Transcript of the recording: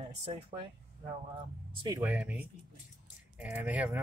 Safeway? No, Speedway, I mean. And they have another.